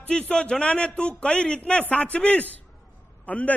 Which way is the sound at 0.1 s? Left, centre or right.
Centre.